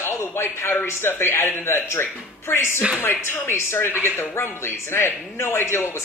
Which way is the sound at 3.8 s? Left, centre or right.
Left.